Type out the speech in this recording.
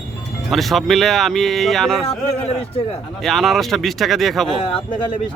মানে সব মিলে আমি এই আপনি খালি 20 টাকা। এই আনারসটা 20 টাকা দিয়ে খাবো। হ্যাঁ, আপনি খালি 20।